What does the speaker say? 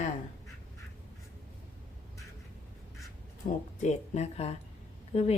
5 6 7 นะคะ คือ